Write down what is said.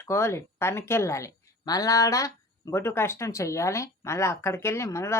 పనికి వెళ్ళాలి. మళ్ళీ ఆడ గొడ్డు కష్టం చెయ్యాలి. మళ్ళీ అక్కడికి వెళ్ళి మళ్ళీ.